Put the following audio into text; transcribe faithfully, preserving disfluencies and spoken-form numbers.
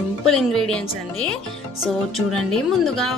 Simple ingredients అండి. So చూడండి, ముందుగా.